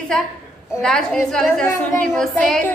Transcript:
Das visualizações de vocês.